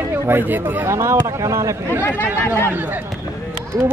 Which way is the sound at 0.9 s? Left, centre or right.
Right.